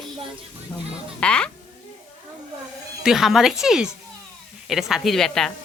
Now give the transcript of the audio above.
হ্যাঁ, তুই হাম্বা দেখছিস? এটা সাথীর বেটা।